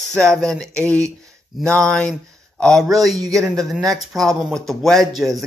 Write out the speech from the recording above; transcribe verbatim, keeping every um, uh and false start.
Seven, eight, nine. Uh, really, you get into the next problem with the wedges.